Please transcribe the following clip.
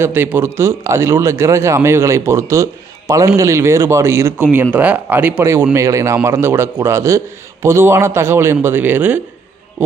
பொறுத்து, அதில் உள்ள கிரக அமைவுகளை பொறுத்து பலன்களில் வேறுபாடு இருக்கும் என்ற அடிப்படை உண்மைகளை நாம் மறந்துவிடக்கூடாது. பொதுவான தகவல் என்பது வேறு.